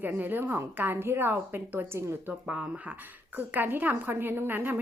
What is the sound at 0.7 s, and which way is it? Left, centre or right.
Speech, right.